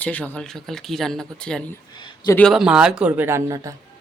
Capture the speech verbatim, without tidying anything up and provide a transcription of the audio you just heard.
সকাল সকাল কি রান্না করছে জানি না, যদিও বা মাই করবে রান্নাটা।